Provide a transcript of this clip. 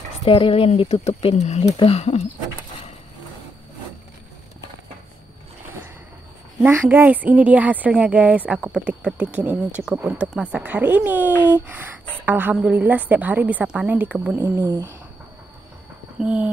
Sterilin, ditutupin gitu. Nah guys, ini dia hasilnya guys. Aku petik-petikin ini cukup untuk masak hari ini. Alhamdulillah setiap hari bisa panen di kebun ini. Nih.